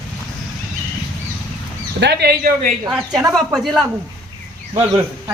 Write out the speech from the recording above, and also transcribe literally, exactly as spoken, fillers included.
બધા બેહી જાઓ, બેહી જાઓ. આ ચેના બાપ પજે લાગુ. બસ બસ.